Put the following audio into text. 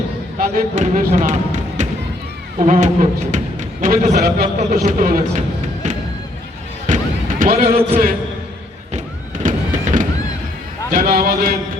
তাদের পরিবেশনা উপভোগ করছি। গোবিন্দ স্যার, আপনি অত্যন্ত সত্য বলেছেন। মনে হচ্ছে যেন আমাদের।